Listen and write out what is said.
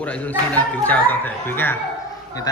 Đại Dương xin kính chào toàn thể quý khách hàng. Hiện tại.